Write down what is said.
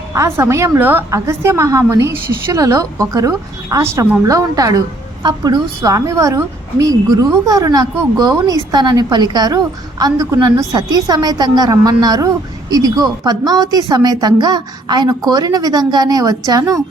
ఆ సమయంలో అగస్త్య మహాముని శిష్యులలో ఒకరు ఆశ్రమంలో ఉంటాడు. అప్పుడు స్వామివారు, మీ గురువు గారు నాకు గోవుని ఇస్తానని పలికారు, అందుకు నన్ను సతీ సమేతంగా రమ్మన్నారు. ఇదిగో పద్మావతి సమేతంగా ఆయన కోరిన విధంగానే వచ్చాను.